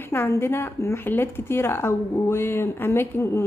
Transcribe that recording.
إحنا عندنا محلات كتيرة أو أماكن.